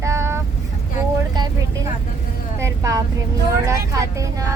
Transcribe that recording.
आता गोड काय भेटेल तर बापरे, मी एवढा खाते ना.